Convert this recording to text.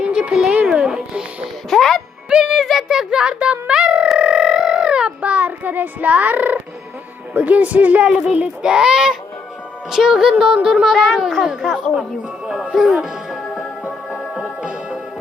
Birinci player öyle. Hepinize tekrardan merhaba arkadaşlar. Bugün sizlerle birlikte çılgın dondurmalar Ben oynuyoruz. Kakaoyum.